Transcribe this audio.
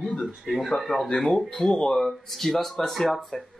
Ayons pas peur des mots, pour ce qui va se passer après.